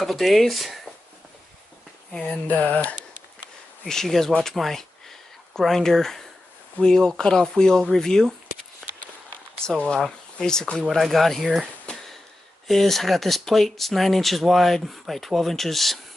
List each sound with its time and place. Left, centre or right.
0.0 s speech: centre
2.4 s speech: left
3.8 s speech: centre
9.8 s speech: centre
10.8 s speech: centre
12.6 s speech: centre